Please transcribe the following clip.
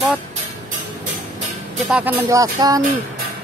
Kita akan menjelaskan.